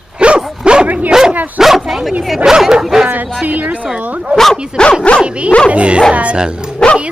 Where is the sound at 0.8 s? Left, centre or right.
Right.